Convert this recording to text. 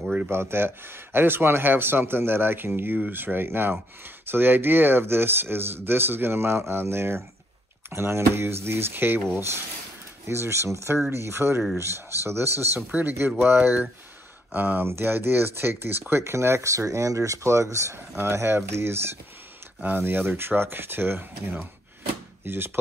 Worried about that. I just want to have something that I can use right now. So the idea of this is this is going to mount on there, and I'm going to use these cables. These are some 30 footers. So this is some pretty good wire. The idea is take these quick connects or Anders plugs. I have these on the other truck to, you know, you just plug.